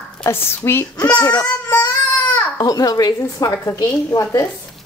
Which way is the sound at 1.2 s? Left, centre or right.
Left.